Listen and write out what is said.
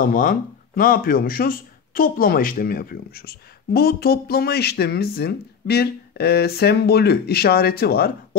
Zaman ne yapıyormuşuz? Toplama işlemi yapıyormuşuz. Bu toplama işlemimizin bir sembolü, işareti var.